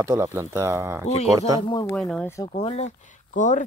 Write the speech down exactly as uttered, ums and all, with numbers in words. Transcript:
La planta que corta. Uy, Eso es muy bueno, eso corta, corta.